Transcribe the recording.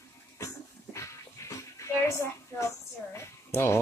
There's a filter. Oo.